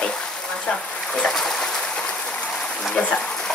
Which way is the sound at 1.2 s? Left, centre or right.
Centre.